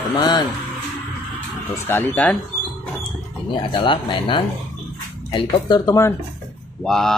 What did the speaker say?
Teman, betul sekali kan? Ini adalah mainan helikopter teman. Wow.